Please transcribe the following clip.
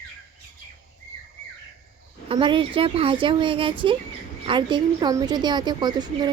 আমার এটা ভাজা হয়ে গেছে। আর দেখুন টমেটো দেওয়াতে কত সুন্দর।